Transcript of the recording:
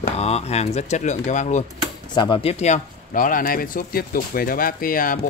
Đó, hàng rất chất lượng cho bác luôn. Sản phẩm tiếp theo đó là nay bên shop tiếp tục về cho bác cái bộ.